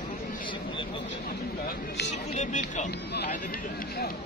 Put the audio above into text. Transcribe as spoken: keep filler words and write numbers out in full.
Şikule Milka.